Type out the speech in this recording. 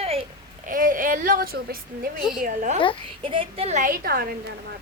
Yellow చూపిస్తుంది వీడియోలో, ఇదైతే లైట్ ఆరెంజ్ అనమాట.